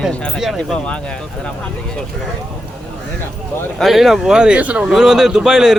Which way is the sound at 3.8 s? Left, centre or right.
Centre.